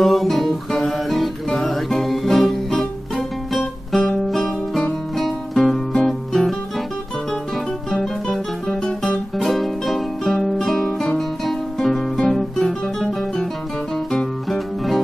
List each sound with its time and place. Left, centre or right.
0.0 s music: centre
7.9 s music: centre